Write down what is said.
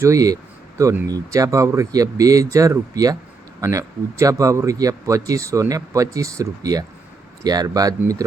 જોઈએ તો નીચા ભાવ રહ્યા 2000 રૂપિયા અને ઊંચા ભાવ રહ્યા 2525 રૂપિયા. ત્યારબાદ મિત્રો.